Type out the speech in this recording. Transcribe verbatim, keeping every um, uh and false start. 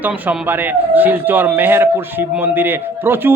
প্রথম সোমবারে শিলচর মেহেরপুর শিব মন্দিরে প্রচুর।